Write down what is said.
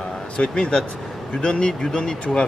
So it means that you don't need to have.